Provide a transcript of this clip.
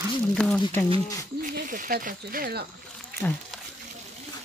Đồ chẳng. À.